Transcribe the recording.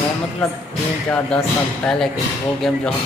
मतलब 3, 4, 10 साल पहले की वो गेम जो हम।